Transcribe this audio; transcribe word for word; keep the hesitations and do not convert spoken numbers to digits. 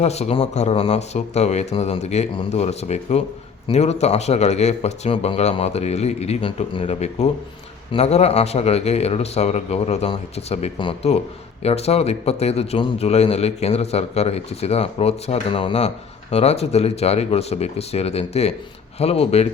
ಸುಗಮಕಾರರನ್ನು ಸೂಕ್ತ ವೇತನದೊಂದಿಗೆ ಮುಂದುವರಿಸಬೇಕು, ನಿವೃತ್ತ ಆಶಾಗಳಿಗೆ ಪಶ್ಚಿಮ ಬಂಗಾಳ ಮಾದರಿಯಲ್ಲಿ ಇಡಿಗಂಟು ನೀಡಬೇಕು, ನಗರ ಆಶಾಗಳಿಗೆ ಎರಡು ಸಾವಿರ ಗೌರವಧನ ಹೆಚ್ಚಿಸಬೇಕು ಮತ್ತು ಎರಡು ಸಾವಿರದ ಇಪ್ಪತ್ತೈದು ಜೂನ್ ಜುಲೈನಲ್ಲಿ ಕೇಂದ್ರ ಸರ್ಕಾರ ಹೆಚ್ಚಿಸಿದ ಪ್ರೋತ್ಸಾಹಧನವನ್ನು ರಾಜ್ಯದಲ್ಲಿ ಜಾರಿಗೊಳಿಸಬೇಕು ಸೇರಿದಂತೆ ಹಲವು ಬೇಡಿಕೆ.